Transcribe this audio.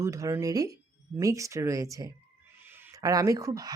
দু ধরনেরই মিক্সড রয়েছে। আর আমি খুব।